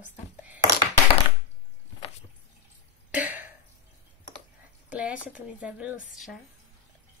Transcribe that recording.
Start. Ja się tu widzę w lustrze.